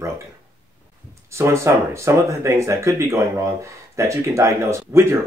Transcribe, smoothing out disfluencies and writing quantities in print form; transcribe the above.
Broken. So in summary, some of the things that could be going wrong that you can diagnose with your